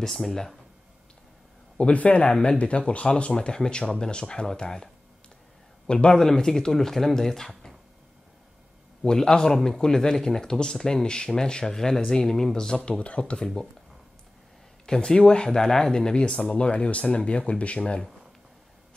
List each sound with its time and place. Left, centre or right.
1.8 s speech: left; by 4.8 s centre
5.9 s a man's voice: left
6.1 s speech: centre
9.0 s speech: centre
14.9 s speech: left
16.5 s speech: left